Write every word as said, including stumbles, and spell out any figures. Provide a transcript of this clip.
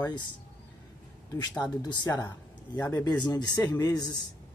Do estado do Ceará. E a bebezinha de seis meses.